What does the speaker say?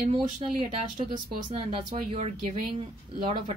Emotionally attached to this person, and that's why you are giving a lot of